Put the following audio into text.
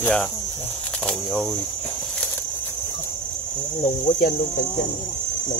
Dạ. Ôi ôi. Nù ở trên luôn, từ trên. Nù.